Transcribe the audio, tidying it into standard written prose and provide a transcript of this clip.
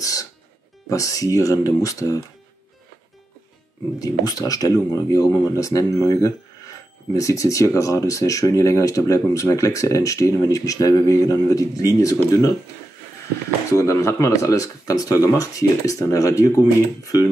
Basierende Muster, die Mustererstellung oder wie auch immer man das nennen möge. Man sieht es jetzt hier gerade sehr schön, je länger ich da bleibe, umso mehr Kleckse entstehen. Und wenn ich mich schnell bewege, dann wird die Linie sogar dünner. So, und dann hat man das alles ganz toll gemacht. Hier ist dann der Radiergummi, füllen.